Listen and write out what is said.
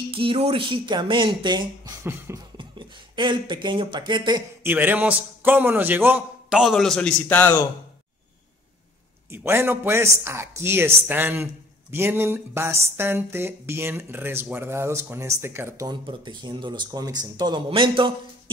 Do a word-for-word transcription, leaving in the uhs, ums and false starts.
Quirúrgicamente el pequeño paquete y veremos cómo nos llegó todo lo solicitado. Y bueno, pues aquí están. Vienen bastante bien resguardados con este cartón protegiendo los cómics en todo momento.